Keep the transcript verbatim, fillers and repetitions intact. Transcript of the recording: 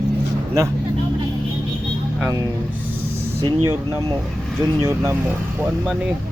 Na. Ang senior namo, junior namo, kuan man eh.